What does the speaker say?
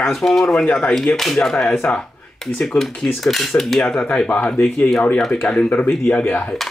Transformer बन जाता है, ये खुल जाता है ऐसा, इसे कुल खींच कर फिर से दिया जाता है बाहर। देखिए और यहाँ पे कैलेंडर भी दिया गया है।